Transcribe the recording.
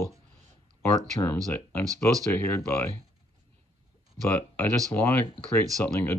art terms that I'm supposed to adhere by, but I just want to create something.